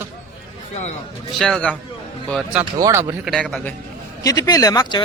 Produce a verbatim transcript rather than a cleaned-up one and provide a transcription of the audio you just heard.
शेळगाव. बर, चालतं. ओढा बर इकडे एकदा गाय. किती पेलं मागच्या?